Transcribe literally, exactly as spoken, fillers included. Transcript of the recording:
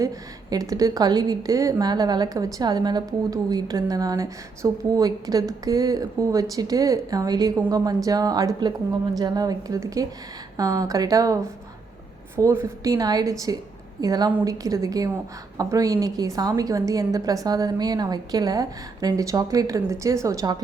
எடுத்துகிட்டு கழுவிட்டு மேலே விளக்க வச்சு அது மேலே பூ தூவிட்டு இருந்தேன் நான். ஸோ பூ வைக்கிறதுக்கு பூ வச்சுட்டு வெளியே குங்கும மஞ்சள், அடுப்பில் குங்கும மஞ்சள்லாம் வைக்கிறதுக்கே கரெக்டாக ஃபோர் ஃபிஃப்டீன் ஆயிடுச்சு இதெல்லாம் முடிக்கிறதுக்கேவும். அப்புறம் இன்றைக்கி சாமிக்கு வந்து எந்த பிரசாதமுமே நான் வைக்கலை. ரெண்டு சாக்லேட் இருந்துச்சு. So chocolate.